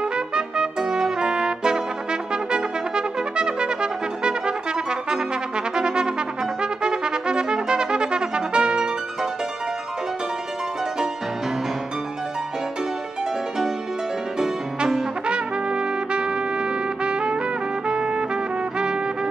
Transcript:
(no speech)